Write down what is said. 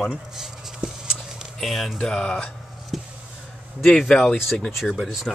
One. And Dave Valle signature, but it's not.